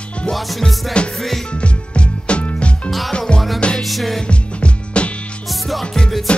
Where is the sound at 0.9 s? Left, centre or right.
Left.